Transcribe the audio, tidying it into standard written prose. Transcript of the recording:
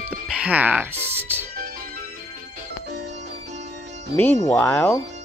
The past. Meanwhile,